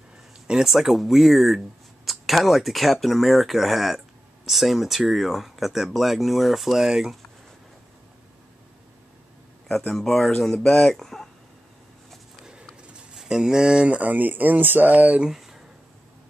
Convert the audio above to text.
And it's like a weird, kind of like the Captain America hat. Same material. Got that black New Era flag. Got them bars on the back. And then on the inside,